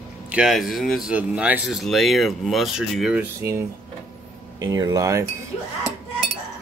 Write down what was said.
Guys, isn't this the nicest layer of mustard you've ever seen in your life? You add pepper.